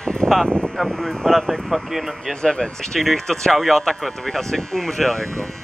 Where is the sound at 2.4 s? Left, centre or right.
Centre.